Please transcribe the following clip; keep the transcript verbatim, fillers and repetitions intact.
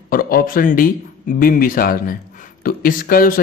और option D Bimbisara ने। तो इसका जो सही